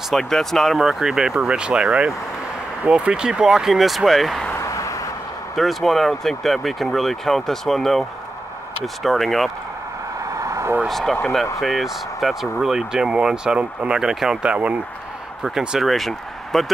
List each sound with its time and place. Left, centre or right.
0.1 s speech: centre
4.6 s a sound: left
5.6 s speech: centre
10.3 s vehicle: right
10.9 s speech: centre; by 14.8 s right
15.8 s speech: centre